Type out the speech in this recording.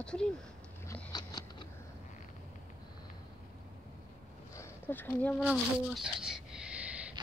Otvorim. Sačekaj, ja moram ovo otvoriti.